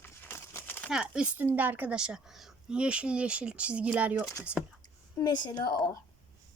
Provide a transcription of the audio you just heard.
Ha, üstünde arkadaşlar yeşil yeşil çizgiler yok mesela. Mesela o.